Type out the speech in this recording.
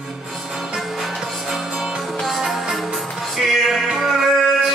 (no speech)